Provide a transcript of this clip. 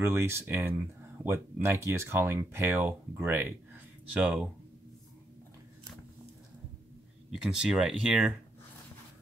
Release in what Nike is calling pale gray. So you can see right here.